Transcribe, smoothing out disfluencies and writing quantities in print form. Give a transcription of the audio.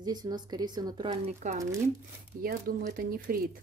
Здесь у нас, скорее всего, натуральные камни. Я думаю, это нефрит.